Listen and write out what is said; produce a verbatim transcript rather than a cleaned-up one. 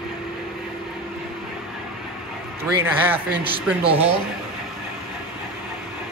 Three and a half inch spindle hole.